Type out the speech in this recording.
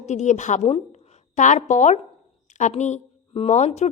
দিয়ে ভাবুন, তারপর আপনি মন্ত্র।